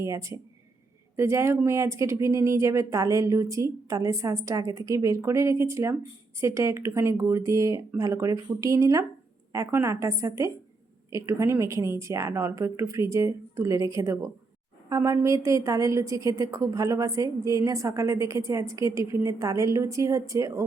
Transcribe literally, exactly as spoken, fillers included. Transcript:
আছে। তো যাই হোক, মেয়ে আজকে টিফিনে নিয়ে যাবে তালের লুচি। তালের শাঁসটা আগে থেকেই বের করে রেখেছিলাম, সেটা একটুখানি গুড় দিয়ে ভালো করে ফুটিয়ে নিলাম। এখন আটার সাথে একটুখানি মেখে নিয়েছি আর অল্প একটু ফ্রিজে তুলে রেখে দেবো। আমার মেয়ে তো এই তালের লুচি খেতে খুব ভালোবাসে। যেই না সকালে দেখেছে আজকে টিফিনে তালের লুচি হচ্ছে, ও।